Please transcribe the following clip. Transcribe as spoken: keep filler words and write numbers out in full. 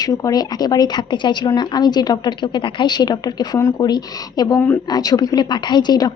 শুরু করে, একেবারেই থাকতে চাইছিল না। আমি যে ডক্টরকে ওকে দেখাই সেই ডক্টরকে ফোন করি এবং ছবি তুলে পাঠাই যে।